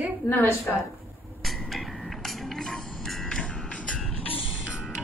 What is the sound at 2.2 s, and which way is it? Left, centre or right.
Music, centre.